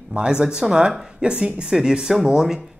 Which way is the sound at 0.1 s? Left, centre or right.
Centre.